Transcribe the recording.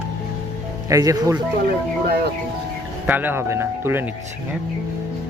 এই যে ফুল, তাহলে হবে না, তুলে নিচ্ছি। হ্যাঁ।